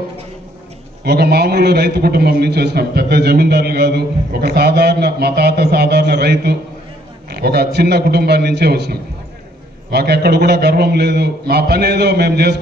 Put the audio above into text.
ఒక మామూలు రైతు కుటుంబం నుంచి వచ్చినాం, పెద్ద జమీందారులు కాదు. ఒక సాధారణ, మా తాత సాధారణ రైతు, ఒక చిన్న కుటుంబాన్ని నుంచే వచ్చినాం. మాకెక్కడ కూడా గర్వం లేదు. మా పని ఏదో మేము.